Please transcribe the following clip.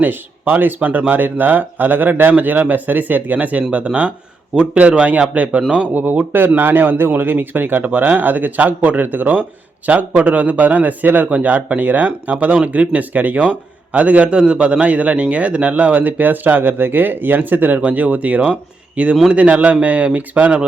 Polish பண்ணுற மாதிரி இருந்தால் அதில் இருக்கிற டேமேஜ் எல்லாம் சரி செய்யறதுக்கு என்ன செய்யணும்னு பார்த்தோன்னா, வுட் பிளர் வாங்கி அப்ளை பண்ணணும். இப்போ வுட் பிளர் நானே வந்து உங்களுக்கு மிக்ஸ் பண்ணி காட்ட போகிறேன். அதுக்கு சாக் பவுடர் எடுத்துக்கிறோம். சாக் பவுடர் வந்து பார்த்தோன்னா இந்த சீலர் கொஞ்சம் ஆட் பண்ணிக்கிறேன். அப்போ தான் உங்களுக்கு கிரிப்னஸ் கிடைக்கும். அதுக்கு அடுத்து வந்து பார்த்தோன்னா இதில் நீங்கள் இது நல்லா வந்து பேஸ்ட் ஆகிறதுக்கு என்சி தினர் கொஞ்சம் ஊற்றிக்கிறோம். இது மூணுத்தையும் நல்லா மிக்ஸ் பண்ண.